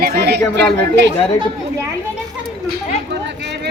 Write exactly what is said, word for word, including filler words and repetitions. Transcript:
CC కెమెరాలు పెట్టి direct.